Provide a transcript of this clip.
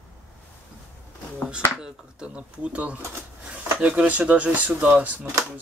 Что-то я как-то напутал. Я, короче, даже и сюда смотрю.